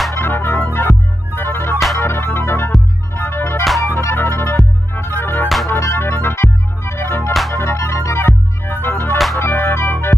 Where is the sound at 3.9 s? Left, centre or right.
Left.